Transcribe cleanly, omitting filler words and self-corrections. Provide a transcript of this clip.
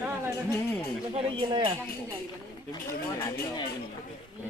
ไม่ค่อยได้ยินเลยอ่ะ